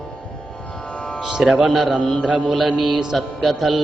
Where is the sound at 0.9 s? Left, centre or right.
Left.